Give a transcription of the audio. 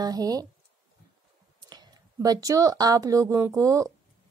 है। बच्चों, आप लोगों को।